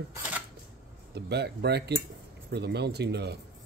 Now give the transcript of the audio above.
The back bracket for the mounting